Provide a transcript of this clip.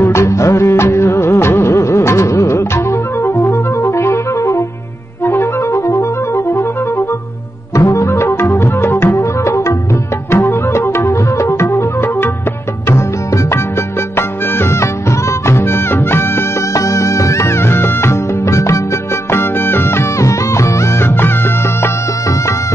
अरे।